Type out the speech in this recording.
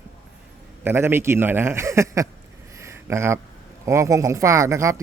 แต่น่าจะมีกลิ่นหน่อยนะฮะ นะครับของฝากนะครับ